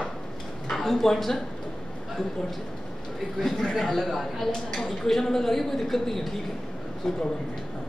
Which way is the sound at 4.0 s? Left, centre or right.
Centre.